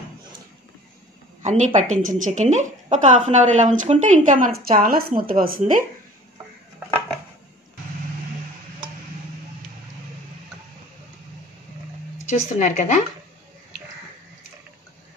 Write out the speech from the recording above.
అన్నీ పట్టించిన చికెన్ని ఒక half an hour ఇలా ఉంచుకుంటే ఇంకా మనకు చాలా స్మూత్గా వస్తుంది. చూస్తున్నారు కదా.